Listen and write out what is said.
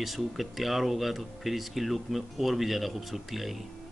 ये सूख के तैयार होगा तो फिर इसकी लुक में और भी ज़्यादा खूबसूरती आएगी।